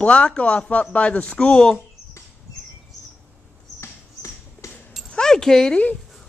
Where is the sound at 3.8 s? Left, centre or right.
Left.